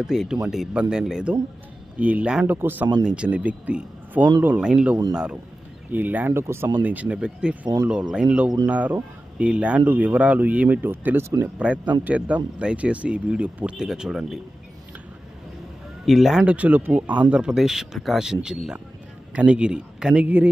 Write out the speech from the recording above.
అయితే ఎటువంటి ఇబ్బంది ఏం లేదు. ఈ ల్యాండ్కు సంబంధించిన వ్యక్తి ఫోన్లో లైన్లో ఉన్నారు. ఈ ల్యాండ్కు సంబంధించిన వ్యక్తి ఫోన్లో లైన్లో ఉన్నారు. ఈ ల్యాండ్ వివరాలు ఏమిటో తెలుసుకునే ప్రయత్నం చేద్దాం. దయచేసి ఈ వీడియో పూర్తిగా చూడండి. ఈ ల్యాండ్ చెలుపు ఆంధ్రప్రదేశ్ ప్రకాశం జిల్లా కనిగిరి.